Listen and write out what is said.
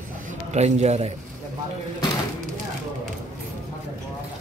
Train जा रहा है।